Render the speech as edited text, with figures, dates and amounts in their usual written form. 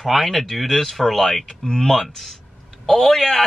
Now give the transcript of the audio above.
Trying to do this for like months. Oh yeah!